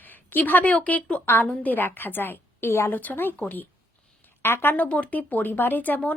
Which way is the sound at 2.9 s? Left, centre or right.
Left.